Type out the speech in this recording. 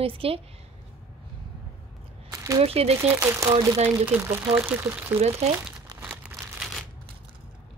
इसके। व्यूअर्स, ये देखें एक और डिज़ाइन जो कि बहुत ही खूबसूरत है।